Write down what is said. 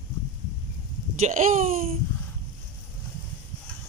Ja.